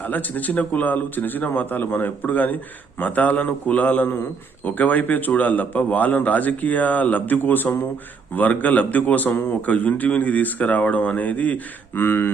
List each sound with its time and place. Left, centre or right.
0.0 s a man's voice: left
11.9 s speech: left